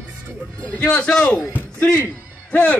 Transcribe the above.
いきましょう。3、2。